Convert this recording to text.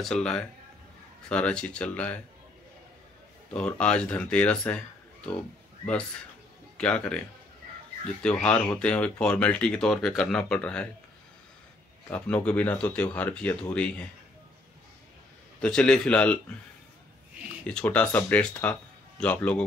चल रहा है, सारा चीज़ चल रहा है। तो और आज धनतेरस है, तो बस क्या करें, जो त्यौहार होते हैं वो एक फॉर्मेलिटी के तौर पे करना पड़ रहा है। तो अपनों के बिना तो त्यौहार भी अधूरे ही हैं। तो चलिए फ़िलहाल ये छोटा सा अपडेट्स था जो आप लोगों।